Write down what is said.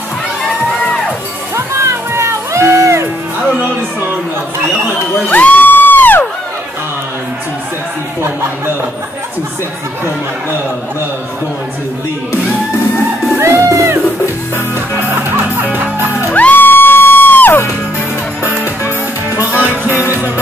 Come on, Will! Woo! I don't know this song though, so y'all have to work with me. I'm too sexy for my love, too sexy for my love, love's going to leave me. My Aunt Kim is a